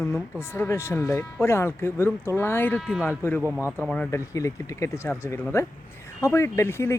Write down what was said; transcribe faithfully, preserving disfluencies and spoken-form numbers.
നിന്നും റിസർവേഷനിലെ ഒരാൾക്ക് വെറും തൊള്ളായിരത്തി നാൽപ്പത് രൂപ മാത്രമാണ് ഡൽഹിയിലേക്ക് ടിക്കറ്റ് ചാർജ് വരുന്നത്. അപ്പോൾ ഈ ഡൽഹിയിലേക്ക്.